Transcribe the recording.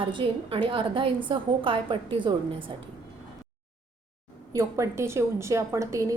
Margin आणि अर्धा inch hook आयपट्टी जोडण्यासाठी. योकपट्टीची उंची आपण 3.